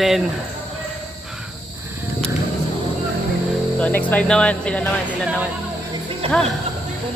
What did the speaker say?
10. So next 5 naman, sila naman, sila naman. Ha?